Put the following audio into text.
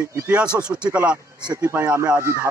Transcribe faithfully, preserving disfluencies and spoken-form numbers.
ଇତିହାସ ସୃଷ୍ଟି କଲା। ସେଥିପାଇଁ ଆମେ ଆଜି।